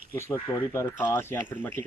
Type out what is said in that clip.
उस वक्त तौरी पर ख़ास या फिर मट्टी।